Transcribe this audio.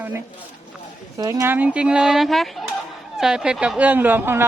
วันนี้ สวยงามจริงๆเลยนะคะ สายเพชรกับเอื้องหลวงของเรา